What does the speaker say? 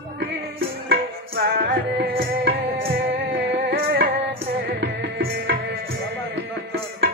Bare.